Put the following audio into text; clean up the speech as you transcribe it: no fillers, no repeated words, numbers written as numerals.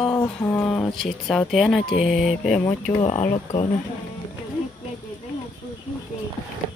Họ chỉ sao thế nó chỉ bây giờ mua chú ở lúc có nữa.